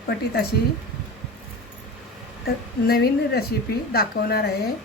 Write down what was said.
पटीत अशी नवीन रेसिपी दाखवणार आहे.